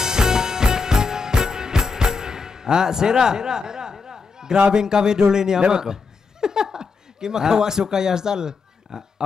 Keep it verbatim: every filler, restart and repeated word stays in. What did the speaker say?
Ah, Sira. Grabeng kami dulu ini ama. Kimakawa sukay asal. Ah,